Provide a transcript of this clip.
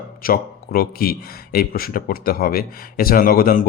চক্র কি, এই প্রশ্নটা পড়তে হবে। এছাড়া নগদান।